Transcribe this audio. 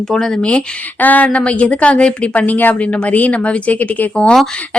போனதுமே நம்ம எதுக்காக இப்படி பண்ணீங்க அப்படின்ற மாதிரி நம்ம விஜய் கிட்ட கேட்கவும்.